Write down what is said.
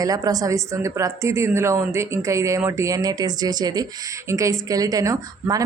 ఎలా ప్రసవిస్తుంది, ప్రతిదీ ఇందులో ఉంది. ఇంకా ఇదేమో DNA test చేసేది. ఇంకా ఈ స్కెలిటన్ మనం.